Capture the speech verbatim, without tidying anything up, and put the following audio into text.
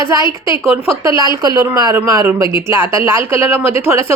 माझं ऐकतंय कोण? फक्त लाल कलर मार मारून बघितला. आता लाल कलरमध्ये थोडंसं.